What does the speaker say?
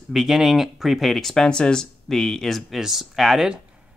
Beginning prepaid expenses is added.